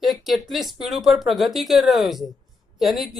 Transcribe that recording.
એ કેટલી સ્પીડ ઉપર પ્રગતિ કરી રહ્યો છે એની.